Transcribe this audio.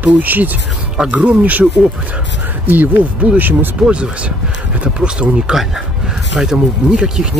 Получить огромнейший опыт и его в будущем использовать, это просто уникально. Поэтому никаких